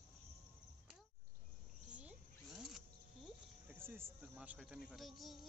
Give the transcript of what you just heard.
দেখেছিস তোর মা শয়তানি করে।